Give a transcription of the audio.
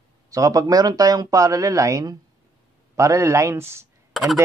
So kapag meron tayong parallel lines, and then